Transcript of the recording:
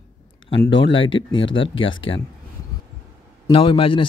And don't light it near that gas can. Now imagine a